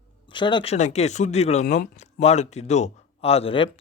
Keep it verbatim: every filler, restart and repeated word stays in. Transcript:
ಕ್ಷಣ ಕ್ಷಣಕ್ಕೆ ಸುದ್ದಿಗಳನ್ನು ಮಾಡುತ್ತಿದ್ದು, ಆದರೆ.